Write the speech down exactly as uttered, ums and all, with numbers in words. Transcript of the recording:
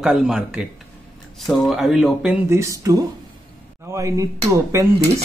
Local market. So I will open this too. Now I need to open this.